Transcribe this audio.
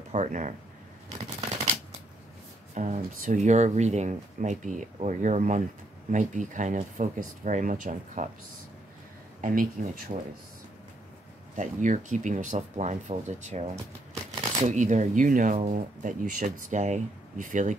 Partner. So your reading might be, or your month might be kind of focused very much on cups and making a choice that you're keeping yourself blindfolded to. So either you know that you should stay, you feel like